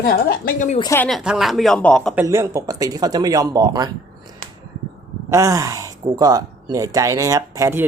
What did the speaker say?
แถวนั้นแหละไม่ก็มีอยู่แค่เนี้ยทางร้านไม่ยอมบอกก็เป็นเรื่องปกติที่เขาจะไม่ยอมบอกนะ เอ้ยกูก็เหนื่อยใจนะครับแพ้ที่